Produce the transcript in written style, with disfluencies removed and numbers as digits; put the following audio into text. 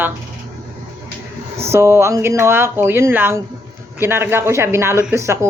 So, ang ginawa ko, yun lang, kinarga ko siya, binalot ko sa.